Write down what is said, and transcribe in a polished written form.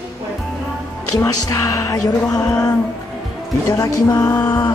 来ました、夜ご飯いただきま